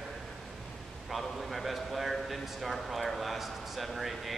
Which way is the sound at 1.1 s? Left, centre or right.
Centre.